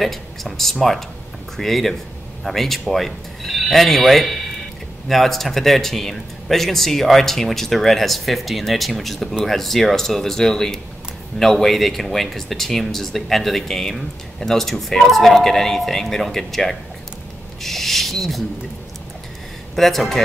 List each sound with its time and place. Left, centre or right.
0.0 s speech: centre
17.6 s a sound: centre
19.7 s speech: centre